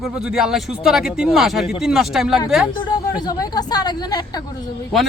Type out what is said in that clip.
করবো যদি আল্লাহ সুস্থ রাখে 3 মাস আর কি, 3 মাস টাইম লাগবে। দুটো গরু জবাই করছে, আরেকজন একটা গরু জবাই।